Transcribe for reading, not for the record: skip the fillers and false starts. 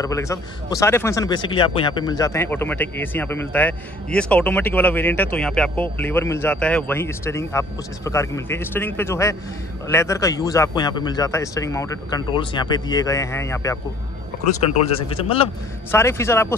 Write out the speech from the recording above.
के साथ, वो सारे फंक्शन बेसिकली आपको यहाँ पे मिल जाते हैं। ऑटोमेटिक एसी यहाँ पे मिलता है, ये इसका ऑटोमेटिक वाला वेरिएंट है, तो यहाँ पे आपको लीवर मिल जाता है। वहीं स्टीयरिंग आपको कुछ इस प्रकार की मिलती है। स्टीयरिंग पे जो है लेदर का यूज़ आपको यहाँ पे मिल जाता है। Steering mounted controls यहाँ पे दिए गए हैं। यहाँ पे आपको क्रूज कंट्रोल जैसे फीचर, मतलब सारे फीचर आपको।